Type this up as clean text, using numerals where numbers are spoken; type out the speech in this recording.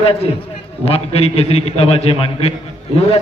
वानकरी केसरी किताबाचे मानकरी. युवराज.